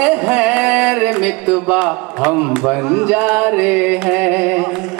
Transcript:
हैं रे मितवा, हम बंजारे हैं।